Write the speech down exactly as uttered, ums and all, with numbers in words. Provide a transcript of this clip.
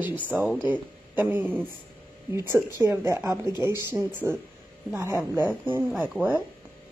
You sold it? That means you took care of that obligation to not have leaven? Like what?